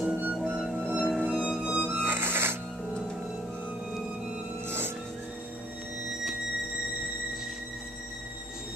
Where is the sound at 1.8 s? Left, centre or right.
Right.